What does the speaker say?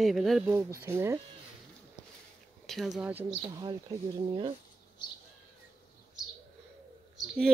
Meyveler bol bu sene. Kiraz ağacımız da harika görünüyor.